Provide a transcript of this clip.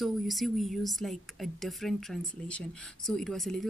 So you see, we use like a different translation, so it was a little